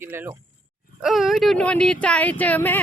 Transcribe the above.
กินเลยลูก เออดูนวลดีใจเจอแม่